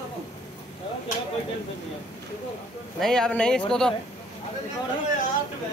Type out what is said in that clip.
नहीं अब नहीं, इसको तो।